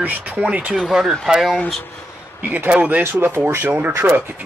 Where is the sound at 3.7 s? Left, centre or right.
Right.